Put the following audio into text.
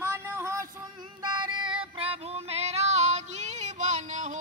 मन हो सुंदर प्रभु मेरा जीवन हो।